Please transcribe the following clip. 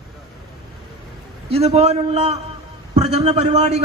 ഇതുപോലുള്ള പ്രചരണ പരിപാടികൾ.